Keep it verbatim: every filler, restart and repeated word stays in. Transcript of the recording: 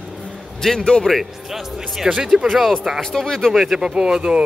День добрый. Здравствуйте. Скажите, пожалуйста, а что вы думаете по поводу